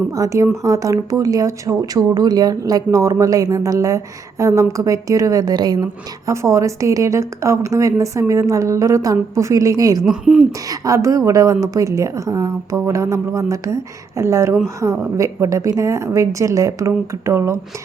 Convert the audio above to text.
അധികം തണുപ്പുമില്ല, ചൂടുമില്ല, ലൈക്ക് നോർമലായിരുന്നു. നല്ല നമുക്ക് പറ്റിയൊരു വെതറായിരുന്നു. ആ ഫോറസ്റ്റ് ഏരിയയിൽ അവിടുന്ന് വരുന്ന സമയത്ത് നല്ലൊരു തണുപ്പ് ഫീലിംഗ് ആയിരുന്നു. അത് ഇവിടെ വന്നപ്പോൾ ഇല്ല. അപ്പോൾ ഇവിടെ നമ്മൾ വന്നിട്ട് എല്ലാവരും ഇവിടെ പിന്നെ വെജല്ലേ എപ്പോഴും കിട്ടുള്ളൂ.